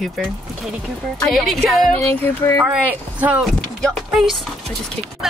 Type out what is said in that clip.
Cooper. Katie Cooper. Katie Cooper. Mini Cooper. All right, so, yo, peace. I just kicked.